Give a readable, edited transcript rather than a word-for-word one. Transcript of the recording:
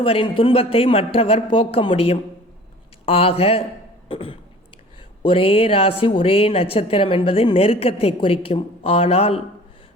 ஒருவரின் துன்பத்தை மற்றவர் போக்க முடியும். ஆக ஒரே ராசி ஒரே நட்சத்திரம் என்பது நெருக்கத்தை குறிக்கும். ஆனால்